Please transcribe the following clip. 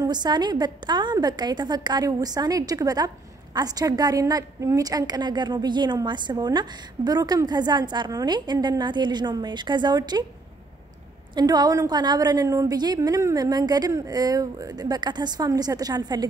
ውሳኔ በጣም በቃ የተፈቃሪው ውሳኔ እጅግ በጣም አስቸጋሪና የሚጨንቅ ነገር ነው ብዬ ነው የማስበው። እና ብሩክም ከዛ አንጻር ነው እኔ እንደ እናቴ ልጅ ነው የማይሽ። ከዛ ውጪ እንደው አሁን እንኳን አብረን እንሆን ብዬ ምንም መንገድም በቃ ተስፋም ልሰጥሽ አልፈልግም።